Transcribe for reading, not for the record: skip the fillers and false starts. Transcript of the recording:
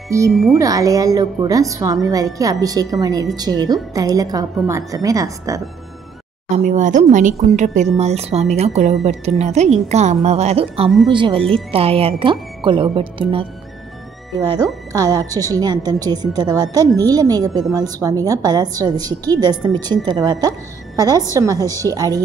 ఈ మూడు ఆలయాల్లో కూడా స్వామివారికి అభిషేకం అనేది చేయరు, తైల కాపు మాత్రమే రాస్తారు. స్వామివారు మణికుండ్ర పెరుమాళ్ స్వామిగా కొలవబడుతున్నారు. ఇంకా అమ్మవారు అంబుజవల్లి తాయారుగా కొలవబడుతున్నారు. వారు ఆ రాక్షసుల్ని అంతం చేసిన తర్వాత నీలమేఘ పెరుమాళ్ స్వామిగా పరాశర ఋషికి దర్శనమిచ్చిన తర్వాత పరాశర మహర్షి అడిగిన